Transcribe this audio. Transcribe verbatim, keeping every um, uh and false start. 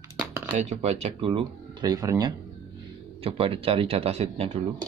Saya coba cek dulu drivernya, coba cari datasheetnya dulu.